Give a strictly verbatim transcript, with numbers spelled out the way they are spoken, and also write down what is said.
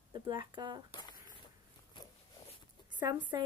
The blacker. Some say